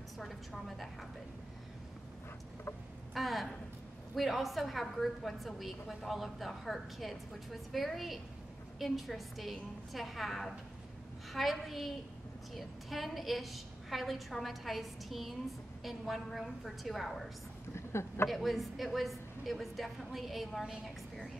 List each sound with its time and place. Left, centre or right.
0.2 s a woman's voice: centre
3.2 s a woman's voice: centre
17.7 s a sound: left
18.3 s a woman's voice: centre